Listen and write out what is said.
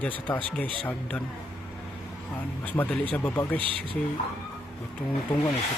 Diyan sa taas guys, sa hagdan. Mas madali sa baba guys kasi itong tungo na.